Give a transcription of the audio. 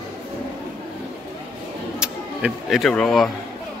Ei teuh rawh a.